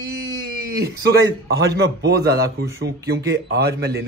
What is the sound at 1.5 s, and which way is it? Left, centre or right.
A man's voice, right.